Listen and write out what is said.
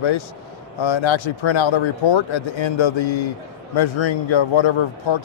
Base and actually print out a report at the end of the measuring of whatever parts.